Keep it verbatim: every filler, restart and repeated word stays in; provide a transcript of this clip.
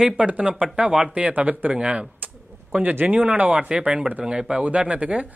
மிகைப்படுத்தப்பட்ட வார்த்தையை தவிர்த்துருங்க, கொஞ்சம் ஜென்யூனான வார்த்தையை பயன்படுத்துருங்க. இப்போ உதாரணத்துக்கு.